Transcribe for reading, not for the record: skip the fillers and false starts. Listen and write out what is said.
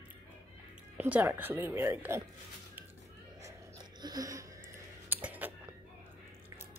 It's actually very good.